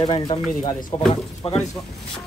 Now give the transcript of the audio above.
Bantam भी दिखा दे इसको, पकड़ पकड़ इसको।